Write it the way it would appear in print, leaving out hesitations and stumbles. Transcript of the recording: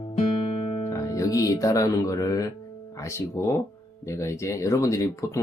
자, 여기 있다라는 거를 아시고, 내가 이제 여러분들이 보통